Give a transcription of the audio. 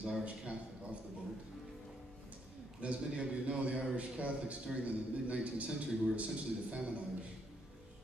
Irish Catholic off the boat. And as many of you know, the Irish Catholics during the mid-19th century were essentially the famine Irish.